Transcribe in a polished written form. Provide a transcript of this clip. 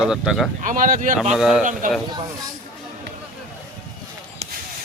হাজার টাকা। আপনারা।